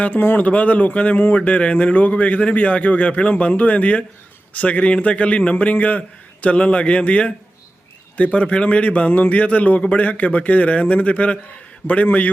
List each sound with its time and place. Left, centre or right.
0.0 s speech: left
0.3 s a man's voice: left